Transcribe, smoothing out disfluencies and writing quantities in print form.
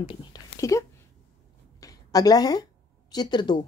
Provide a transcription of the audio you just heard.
ठीक है, अगला है चित्र 2।